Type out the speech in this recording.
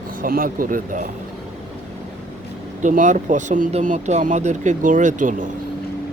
ক্ষমা করে দাও। তোমার পছন্দ মতো আমাদেরকে গড়ে তোলো।